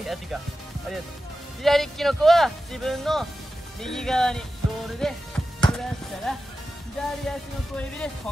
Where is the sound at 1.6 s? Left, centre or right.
Centre.